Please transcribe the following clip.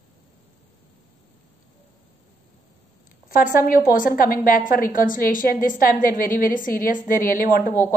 For some, your person coming back for reconciliation. This time they're very, very serious. They really want to work